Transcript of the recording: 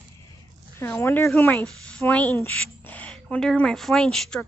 I wonder who my flight instructor.